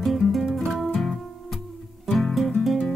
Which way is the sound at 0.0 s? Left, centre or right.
Centre.